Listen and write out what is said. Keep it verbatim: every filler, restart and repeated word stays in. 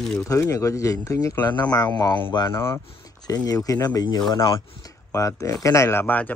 Nhiều thứ nha cô chú chị. Thứ nhất là nó mau mòn và nó sẽ nhiều khi nó bị nhựa nồi. Và cái này là ba trăm.